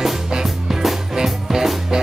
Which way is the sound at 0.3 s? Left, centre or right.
Centre.